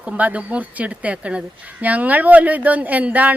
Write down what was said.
അത് മുറിച്ചെടുത്തേക്കണത്. ഞങ്ങൾ പോലും ഇതൊ എന്താണ്.